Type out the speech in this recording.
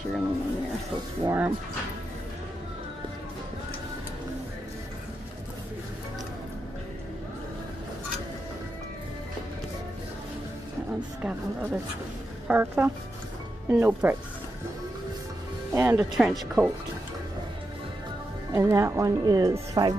Shearling in there, so it's warm. That one's got another parka and no price. And a trench coat. And that one is $5.